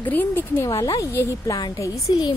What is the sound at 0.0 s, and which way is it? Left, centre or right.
Speech, left.